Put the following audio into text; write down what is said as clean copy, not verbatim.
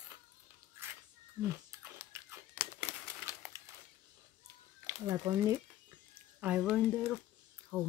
Like only ivory in their home.